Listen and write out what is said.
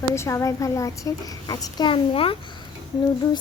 করি সবাই ভালো আছেন। আজকে আমরা নুডলস।